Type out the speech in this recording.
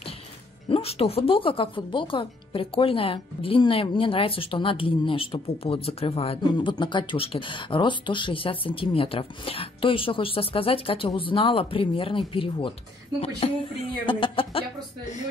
Ну что, футболка как футболка, прикольная, длинная. Мне нравится, что она длинная, что попу вот закрывает. Ну, вот на Катюшке. Рост 160 сантиметров. То еще хочется сказать, Катя узнала примерный перевод. Ну почему примерный? Я просто не